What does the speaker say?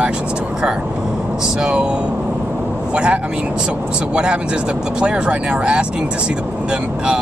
Actions to occur. So what happens is the players right now are asking to see the